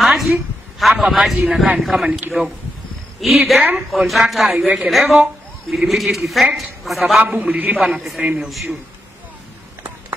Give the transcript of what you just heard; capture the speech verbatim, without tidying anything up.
Maji hapa, maji inakaa ni kama ni kidogo. Hii dam contractor aiweke level with immediate effect, kwa sababu mlilipa na pesa yenu ya ushuru.